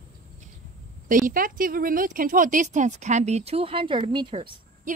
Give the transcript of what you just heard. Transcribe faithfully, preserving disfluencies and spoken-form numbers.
The effective remote control distance can be two hundred meters.